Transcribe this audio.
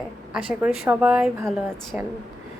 আশা করি সবাই ভালো আছেন।